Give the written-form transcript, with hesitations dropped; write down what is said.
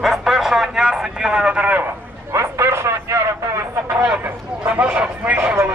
Ви з першого дня сиділи на деревах. Ви з першого дня робили супротив тому, щоб знищували.